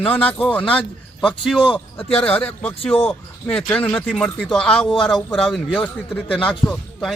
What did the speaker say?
ન નાખો અનાજ. પક્ષીઓ અત્યારે હરેક પક્ષીઓને ચણ નથી મળતી, તો આ ઓવારા ઉપર આવીને વ્યવસ્થિત રીતે નાખશો તો.